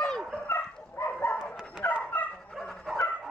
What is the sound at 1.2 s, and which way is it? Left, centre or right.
Dog, left.